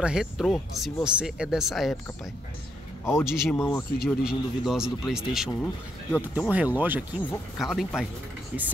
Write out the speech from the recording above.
Retrô, se você é dessa época, pai. Ó o Digimon aqui de origem duvidosa do PlayStation 1. E outra, tem um relógio aqui invocado, hein, pai? Esse